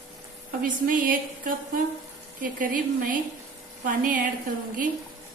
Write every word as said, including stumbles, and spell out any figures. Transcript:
अब इसमें एक कप के करीब मैं पानी ऐड करूंगी।